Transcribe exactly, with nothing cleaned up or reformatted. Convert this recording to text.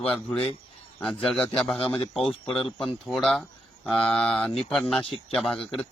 धुळे, जळगाव त्या भागामध्ये पाऊस पडेल, पण थोडा निफाड नाशिकच्या भागाकडे.